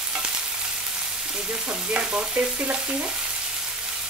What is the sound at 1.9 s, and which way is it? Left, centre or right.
Speech, right.